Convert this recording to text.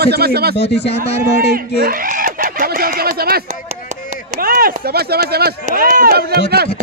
बहुत ही शानदार बॉलिंग की। शाबाश शाबाश शाबाश शाबाश शाबाश।